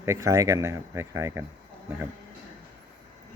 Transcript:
คล้ายๆกันนะครับ คล้ายๆกันนะครับ